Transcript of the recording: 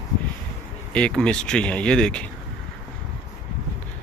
एक मिस्ट्री है। ये देखें।